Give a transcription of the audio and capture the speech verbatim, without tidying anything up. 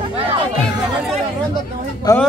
Oh.